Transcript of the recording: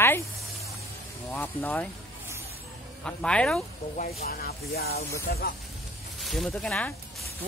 ងាប់ណយអត់បាយនោះ ទៅវាយគាត់ណាព្រាមើលទឹក វាមើលទឹកឯណា។